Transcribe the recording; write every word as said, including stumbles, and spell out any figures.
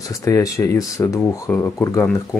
Состоящая из двух курганных комплексов.